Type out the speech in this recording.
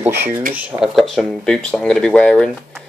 Shoes. I've got some boots that I'm going to be wearing.